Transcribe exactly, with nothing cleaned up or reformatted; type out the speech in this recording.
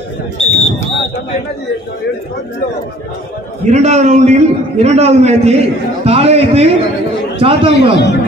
இரண்டாவது ரவுண்டில் இரண்டாவது மேட்ச் தாழையூத்து சாத்தான்குளம்.